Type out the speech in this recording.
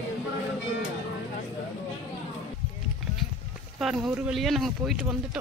பாருங்க, ஒரு வழியாக நாங்கள் போயிட்டு வந்துட்டோம்.